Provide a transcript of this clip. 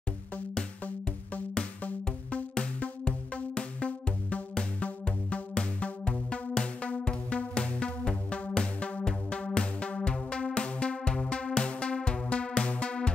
(no speech)